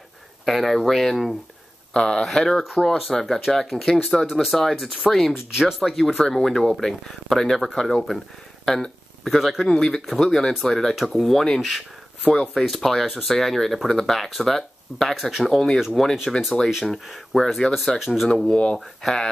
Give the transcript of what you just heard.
And I ran a header across, and I've got jack and king studs on the sides. It's framed just like you would frame a window opening, but I never cut it open. And because I couldn't leave it completely uninsulated, I took 1 inch foil-faced polyisocyanurate and I put it in the back. So that back section only has 1 inch of insulation, whereas the other sections in the wall